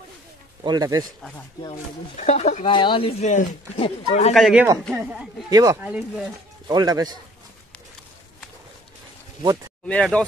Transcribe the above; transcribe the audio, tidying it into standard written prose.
All the best. Bye, all is well. Kaya gebo? Gebo? All is well. All the best. बहुत मेरा दोस्त।